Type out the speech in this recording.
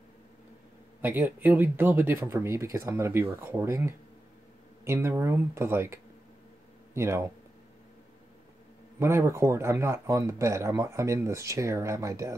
Like, it'll be a little bit different for me because I'm going to be recording in the room, but like, you know, when I record, I'm not on the bed. I'm in this chair at my desk.